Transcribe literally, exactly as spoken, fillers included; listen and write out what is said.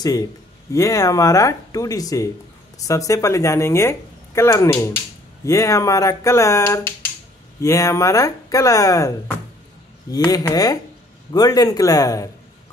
Shape, ये है हमारा to D shape. सबसे पहले जानेंगे कलर नेम। ये है हमारा कलर, ये है हमारा कलर, ये है गोल्डन कलर।